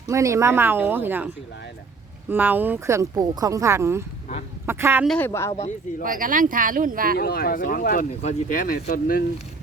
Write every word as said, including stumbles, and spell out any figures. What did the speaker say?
เมื่อนี้มาเมาพี่น้อง เมาเครื่องปลูกของผัง มะขามได้อเฮ้ยบ่เอาบ่ ข่อยกำลังทารุ่นว่า สี่ร้อยสองต้นนี่คอยสิแถมให้ต้นหนึ่ง.